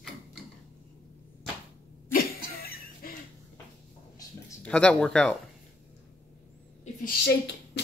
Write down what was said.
How'd that work out? If you shake it.